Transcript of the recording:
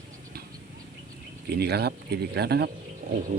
กินอีกแล้วครับ กินอีกแล้วนะครับ โอ้โห